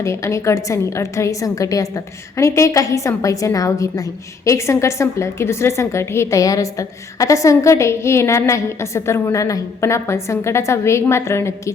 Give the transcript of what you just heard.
अनेक अडचणी, अडथळे, संकटे असतात आणि ते काही संपायचं नाव घेत नाही. एक संकट संपलं की दुसरं संकट हे तयार असतात. आता संकटे हे येणार नाही असं तर होणार नाही, पण आपण संकटाचा वेग मात्र नक्की.